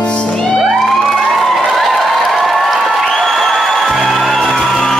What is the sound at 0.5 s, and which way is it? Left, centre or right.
Music, centre.